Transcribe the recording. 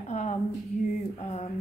You.